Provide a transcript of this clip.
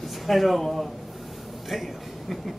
I know, bam.